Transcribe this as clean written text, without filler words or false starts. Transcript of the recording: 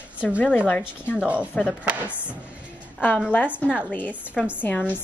It's a really large candle for the price. Last but not least, from Sam's,